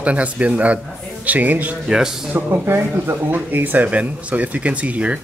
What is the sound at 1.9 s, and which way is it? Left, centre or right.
Speech, centre.